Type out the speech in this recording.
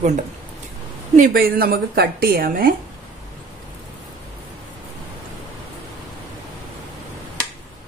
ഉണ്ട്. ഇനിയിപ്പോൾ ഇത് നമുക്ക് കട്ട് ചെയ്യാമേ.